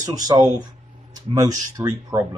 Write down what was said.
This will solve most street problems.